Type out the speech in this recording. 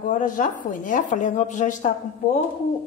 Agora já foi, né? A Phalaenopsis já está com pouco